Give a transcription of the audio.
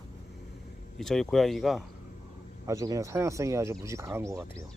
이 저희 고양이가 아주 그냥 사냥성이 아주 무지 강한 것 같아요.